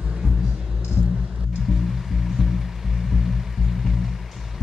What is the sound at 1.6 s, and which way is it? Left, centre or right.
Music, centre.